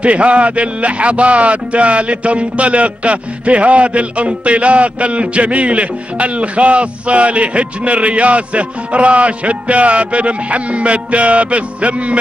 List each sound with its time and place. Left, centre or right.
0.0 s speech: right